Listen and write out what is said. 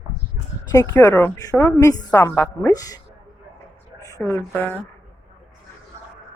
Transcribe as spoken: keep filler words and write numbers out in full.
Çekiyorum. Şu mis zambakmış. Şurada.